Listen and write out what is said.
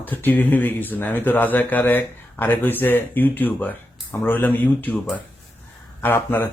তো টিভি মিভি কিছু না, আমি তো রাজাকার এক, আরেক হইছে ইউটিউবার, আমরা হইলাম ইউটিউবার, আর আপনারা।